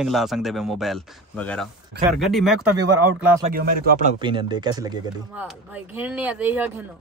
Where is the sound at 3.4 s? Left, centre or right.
Right; by 6.8 s centre.